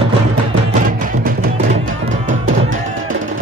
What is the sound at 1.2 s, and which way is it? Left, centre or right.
Music, right.